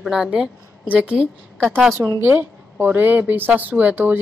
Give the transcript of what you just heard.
बना ले जकी कथा सुन गए। और ये भाई सासू है तो।